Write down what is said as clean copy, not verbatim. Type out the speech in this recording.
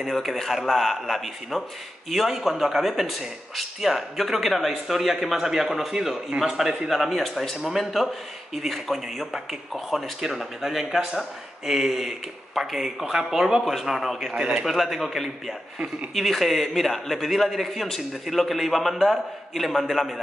Tenido que dejar la bici, ¿no? Y yo ahí cuando acabé pensé: hostia, yo creo que era la historia que más había conocido y más parecida a la mía hasta ese momento, y dije: coño, ¿yo para qué cojones quiero la medalla en casa? ¿Para que coja polvo? Pues no, no, que después la tengo que limpiar. Y dije, mira, le pedí la dirección sin decir lo que le iba a mandar y le mandé la medalla.